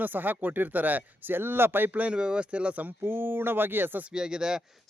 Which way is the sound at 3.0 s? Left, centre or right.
Right.